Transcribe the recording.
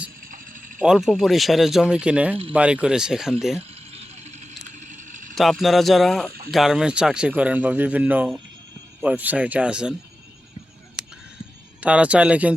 অল্প পরিসরে জমি কিনে বাড়ি করেছে এখান দিয়ে। তো আপনারা যারা গার্মেন্টস চাকরি করেন বা বিভিন্ন ওয়েবসাইটে আছেন, তারা চাইলে কিন্তু।